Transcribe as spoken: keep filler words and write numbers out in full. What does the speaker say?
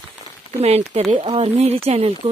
Comment करें और मेरे चैनल को।